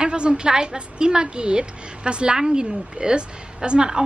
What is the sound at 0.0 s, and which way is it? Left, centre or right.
A woman's voice, right.